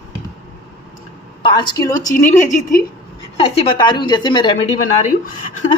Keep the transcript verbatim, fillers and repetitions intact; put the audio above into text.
पाँच किलो चीनी भेजी थी। ऐसे बता रही हूँ जैसे मैं रेमेडी बना रही हूँ।